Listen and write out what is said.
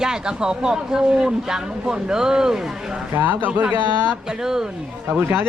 ยายก็ขอขอบคุณจากลุงพลเด้อ ครับขอบคุณครับ เจริญ ขอบคุณครับ.